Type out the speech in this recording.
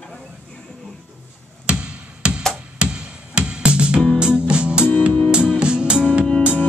(no speech)